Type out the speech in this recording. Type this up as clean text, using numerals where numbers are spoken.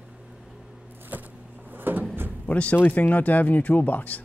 What a silly thing not to have in your toolbox.